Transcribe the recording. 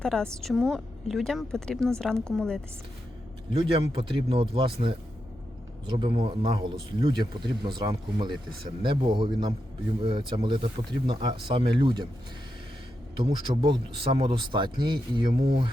Тарас, чому людям потрібно зранку молитися? Людям потрібно, от, власне, зробимо наголос, людям потрібно зранку молитися. Не Богові нам ця молитва потрібна, а саме людям. Тому що Бог самодостатній і йому